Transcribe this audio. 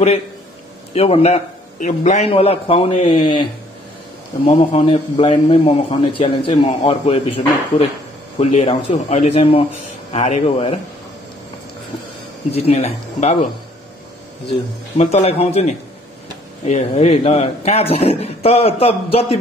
पुरै योभन्दा यो ब्लाइन्डवाला खुवाउने मोमो खुवाउने, ब्लाइन्डमै मोमो खुवाउने च्यालेन्ज चाहिँ म अर्को एपिसोडमा पुरै फुल लिएर आउँछु। अहिले चाहिँ म हारेको भएर जित्नेलाई बाबु हजुर म तँलाई खुवाउँछु नि। ए है ल, कहाँ छ त जति।